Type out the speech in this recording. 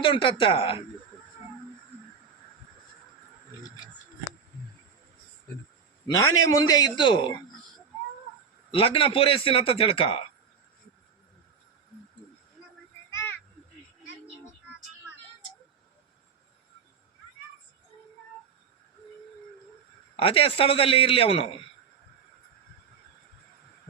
ಉಂಟತ್ತ. ನಾನೇ ಮುಂದೆ ಇದ್ದು ಲಗ್ನ ಪೂರೈಸ್ತೀನಂತ ತಿಳ್ಕ. ಅದೇ ಸ್ಥಳದಲ್ಲಿ ಇರಲಿ ಅವನು.